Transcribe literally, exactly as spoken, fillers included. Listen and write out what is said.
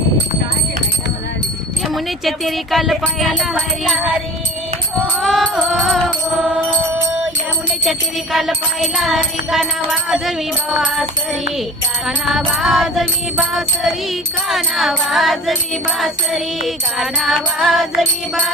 यमुनेच्या तीरी काल पाहिला हरी. हो, हो, हो. यमुनेच्या तीरी काल पाहिला हरी, काना वाजवी बासरी, काना वाजवी बासरी, काना वाजवी बासरी, काना वाजवी.